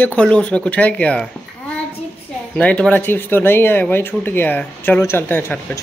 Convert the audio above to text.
ये खोलूं, उसमें कुछ है क्या? हाँ, चिप्स है। नहीं, तुम्हारा चिप्स तो नहीं है, वहीं छूट गया है। चलो चलते हैं छत पे।